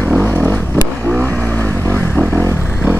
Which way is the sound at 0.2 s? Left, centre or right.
Left.